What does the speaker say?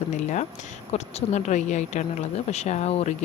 കുറച്ചൊന്ന് ഡ്രൈ ആയിട്ടാണുള്ളത്. പക്ഷേ ആ.